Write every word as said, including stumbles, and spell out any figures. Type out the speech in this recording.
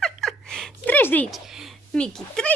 Treci de aici, Mickey, treci.